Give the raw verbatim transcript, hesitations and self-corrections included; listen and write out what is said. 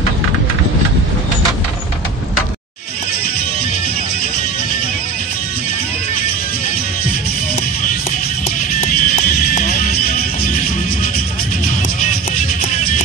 (no speech)